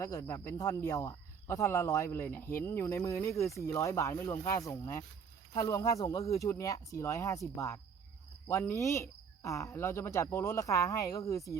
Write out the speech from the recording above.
ถ้าเกิดแบบเป็นท่อนเดียวอ่ะก็ท่อนละ100ไปเลยเนี่ยเห็นอยู่ในมือนี่คือ 400 บาทไม่รวมค่าส่งนะ ถ้ารวมค่าส่งก็คือชุดเนี้ย450 บาท วันนี้ เราจะมาจัดโปรลดราคาให้ก็คือ